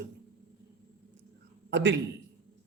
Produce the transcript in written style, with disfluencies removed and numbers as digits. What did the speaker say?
അതിൽ.